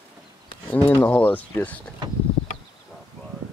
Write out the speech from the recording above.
And in the hole is just not far.